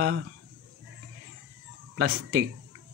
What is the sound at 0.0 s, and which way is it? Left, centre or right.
Speech, right.